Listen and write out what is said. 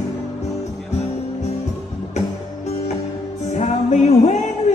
Tell me when.